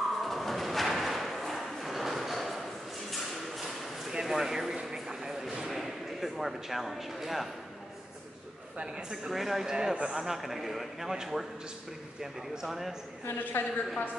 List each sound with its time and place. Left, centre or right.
0.2 s a sound: centre
8.9 s a man's voice: centre
13.4 s a woman's voice: left
13.7 s a woman's voice: left